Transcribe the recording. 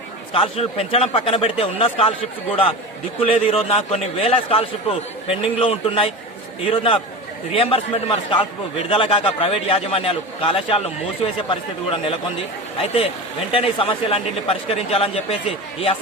Scholarship పెంచడం పక్కన పెడితే ఉన్న స్కాలర్షిప్స్ కూడా దిక్కులేదు. ఈ రోజున కొన్ని వేల స్కాలర్షిప్ పెండింగ్ లో ఉంటున్నాయి. ఈ రోజున రియంబర్స్మెంట్ మరి స్కాలర్షిప్ విడుదల కాక ప్రైవేట్ యాజమాన్యాలు కళాశాలలు మూసివేసే పరిస్థితి కూడా నెలకొంది. అయితే వెంటనే ఈ సమస్యలన్నింటినీ పరిష్కరించాలని చెప్పేసి ఈ.